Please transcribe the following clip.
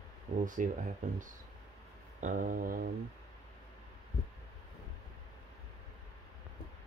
We'll see what happens.